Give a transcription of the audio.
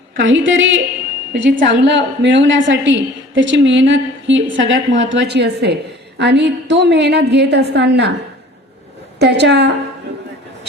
काहीतरी म्हणजे चांगलं मिळवण्यासाठी त्याची मेहनत ही सगळ्यात महत्त्वाची असते आणि तो मेहनत घेत असताना त्याच्या.